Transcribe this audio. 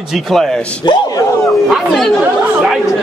Clash.